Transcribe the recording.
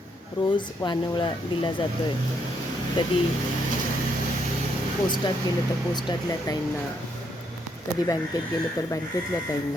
रोज वानवळा दिला जातो आहे. कधी पोस्टात गेलं तर पोस्टातल्या ताईंना, कधी बँकेत गेलं तर बँकेतल्या ताईंना.